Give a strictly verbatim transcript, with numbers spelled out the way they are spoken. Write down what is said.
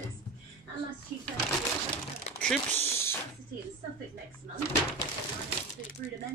Chips. City in Suffolk next month.